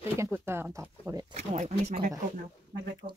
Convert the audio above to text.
So you can put on top of it. Oh, I miss my red Cover. Coat now. My red coat.